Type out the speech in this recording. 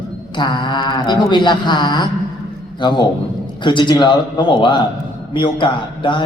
ค่ะ พี่ภูวินล่ะคะ ครับผม คือจริงๆแล้วต้องบอกว่ามีโอกาสได้